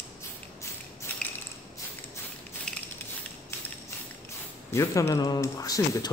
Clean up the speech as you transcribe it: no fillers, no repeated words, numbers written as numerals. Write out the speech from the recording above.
이렇게 하면은 훨씬 이게.